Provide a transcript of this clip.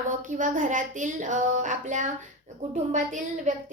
किंवा घरातील आपल्या कुटुंबातील व्यक्ती.